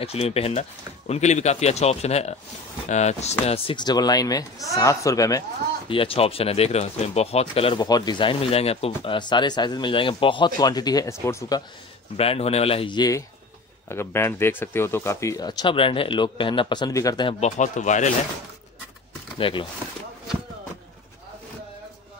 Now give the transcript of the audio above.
Actually में पहनना, उनके लिए भी काफ़ी अच्छा ऑप्शन है। 699 में, 700 रुपये में ये अच्छा ऑप्शन है। देख रहे हो इसमें बहुत कलर, बहुत डिज़ाइन मिल जाएंगे आपको, सारे साइजेस मिल जाएंगे, बहुत क्वांटिटी है। स्पोर्ट्स शू का ब्रांड होने वाला है ये। अगर ब्रांड देख सकते हो तो काफ़ी अच्छा ब्रांड है, लोग पहनना पसंद भी करते हैं, बहुत वायरल है। देख लो।